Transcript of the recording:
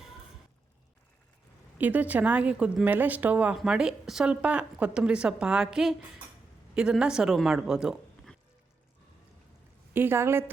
ಇದು ಚೆನ್ನಾಗಿ ಕುದ್ಮೇಲೆ stove off ಮಾಡಿ ಸ್ವಲ್ಪ ಕೊತ್ತಂಬರಿ ಸೊಪ್ಪು ಹಾಕಿ ಇದನ್ನು ಸರ್ವ್ ಮಾಡ್ಬೋದು. ಈಗಾಗಲೇ.